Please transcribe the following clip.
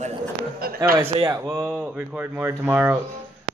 Anyway, so yeah, we'll record more tomorrow.